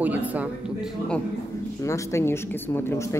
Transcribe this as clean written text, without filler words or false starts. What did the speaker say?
Находится тут. О, на штанишки смотрим.